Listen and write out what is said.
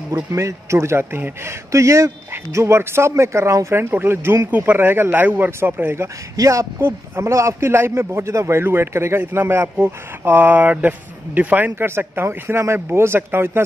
Group में जुड़ जाते हैं। तो ये जो वर्कशॉप मैं कर रहा हूँ friend, total zoom के ऊपर रहेगा, लाइव वर्कशॉप रहेगा। ये आपको मतलब आपकी लाइफ में बहुत ज़्यादा वैल्यू ऐड करेगा, इतना मैं आपको डिफाइन कर सकता हूँ, इतना मैं बोल सकता हूँ, इतना।